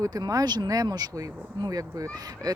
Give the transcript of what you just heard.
Майже неможливо. Ну, якби.